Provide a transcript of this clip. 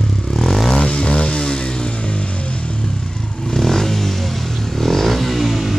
(no speech)